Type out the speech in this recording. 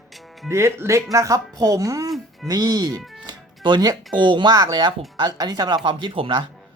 เดดเล็กนะครับผมนี่ ตัวนี้โกงมากเลยนะผมอันนี้สำหรับความคิดผมนะ